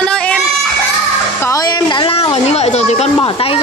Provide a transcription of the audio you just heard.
Ơi em, có ơi, em đã lao vào như vậy rồi thì con bỏ tay.